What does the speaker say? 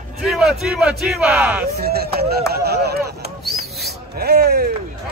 Chivas, Chivas, Chivas. Hey.